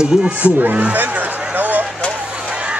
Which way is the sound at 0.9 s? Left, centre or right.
Right.